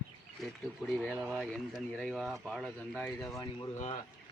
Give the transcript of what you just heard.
எட்டுக்குடி வேலவா என் தன் இறைவா பால தண்டாயுதபாணி முருகா.